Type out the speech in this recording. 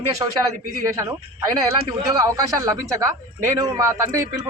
MA sociology PG చేశాను. అయినా ఎలాంటి ఉద్యోగ అవకాశాలు లభించక నేను మా తండ్రి పిలుపు.